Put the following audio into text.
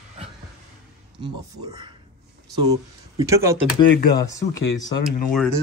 Muffler. So we took out the big suitcase. I don't even know where it is.